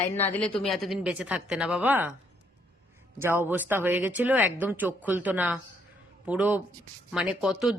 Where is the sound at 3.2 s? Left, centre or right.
Centre.